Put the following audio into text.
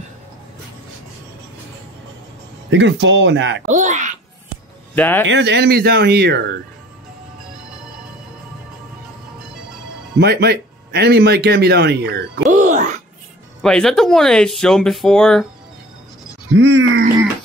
You can fall in that. That? And there's enemies down here. My enemy might get me down here. Wait, is that the one I shown before?